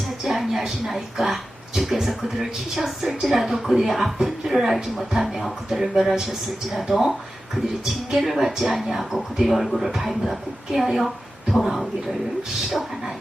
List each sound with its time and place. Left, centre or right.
0.3 s speech: centre
8.1 s speech: centre